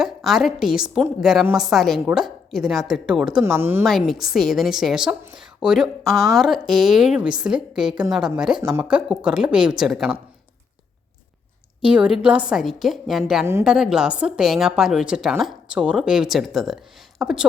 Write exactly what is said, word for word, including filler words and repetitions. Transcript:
അര ടീസ്പൂൺ ഗരം മസാലയും കൂടെ ഇതിനകത്ത് ഇട്ട് കൊടുത്ത് നന്നായി മിക്സ് ചെയ്തതിന് ശേഷം ഒരു ആറ് ഏഴ് വിസിൽ കേൾക്കുന്നിടം വരെ നമുക്ക് കുക്കറിൽ വേവിച്ചെടുക്കണം. ഈ ഒരു ഗ്ലാസ് അരിക്ക് ഞാൻ രണ്ടര ഗ്ലാസ് തേങ്ങാപ്പാൽ ഒഴിച്ചിട്ടാണ് ചോറ് വേവിച്ചെടുത്തത്. അപ്പോൾ.